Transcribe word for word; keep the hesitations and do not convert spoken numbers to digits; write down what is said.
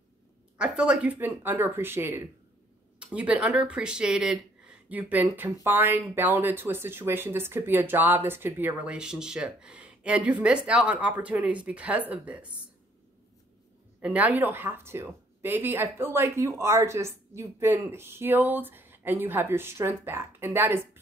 I feel like you've been underappreciated. You've been underappreciated. You've been confined, bounded to a situation. This could be a job. This could be a relationship. And you've missed out on opportunities because of this. And now you don't have to. Baby, I feel like you are just, you've been healed and you have your strength back. And that is